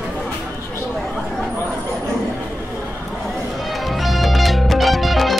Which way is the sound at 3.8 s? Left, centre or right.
Centre.